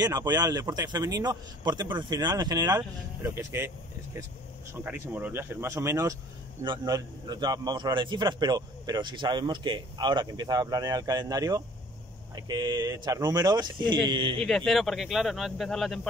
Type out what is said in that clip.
Apoyar al deporte femenino, deporte profesional en general, pero que es que son carísimos los viajes, más o menos, no vamos a hablar de cifras, pero sí sabemos que ahora que empieza a planear el calendario, hay que echar números. Sí, y de cero, porque claro, no ha empezado la temporada.